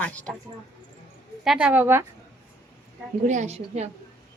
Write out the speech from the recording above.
5টা। টাটা বাবা, ঘুরে আসো, যাও।